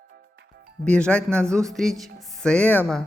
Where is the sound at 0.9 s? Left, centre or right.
Centre.